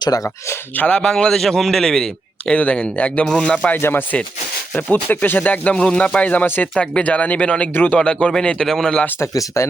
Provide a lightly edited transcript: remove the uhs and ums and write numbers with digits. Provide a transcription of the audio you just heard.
টাকা, সারা বাংলাদেশে home delivery. এই তো দেখেন একদম রুন্না পায়জামা সেট, মানে প্রত্যেকটার সাথে একদম রুন্না পায়জামা সেট থাকবে। যারা নেবেন অনেক দ্রুত অর্ডার করবেন। এই তো এটা মনে হয় লাস্ট থাকতেছে, তাই না?